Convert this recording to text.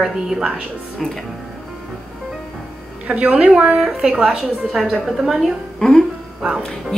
The lashes. Okay. Have you only worn fake lashes the times I put them on you? Mm-hmm. Wow.